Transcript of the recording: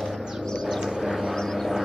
(no speech)